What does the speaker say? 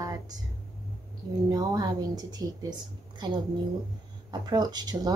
That you're now having to take this kind of new approach to learning.